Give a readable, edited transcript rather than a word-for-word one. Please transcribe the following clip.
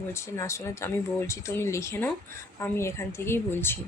বলছি না শোনো, আমি বলছি তুমি লিখে নাও, আমি এখান থেকেই বলছি।